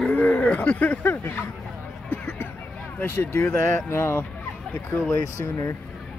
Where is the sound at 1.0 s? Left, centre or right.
Left.